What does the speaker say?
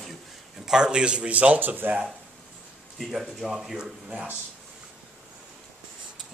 And partly as a result of that, he got the job here at UMass.